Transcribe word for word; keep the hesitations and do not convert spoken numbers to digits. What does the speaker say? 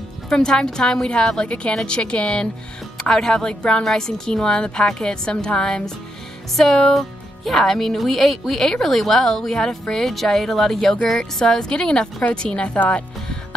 From time to time we'd have like a can of chicken. I would have like brown rice and quinoa in the packet sometimes. So yeah, I mean, we ate, we ate really well. We had a fridge. I ate a lot of yogurt, so I was getting enough protein, I thought.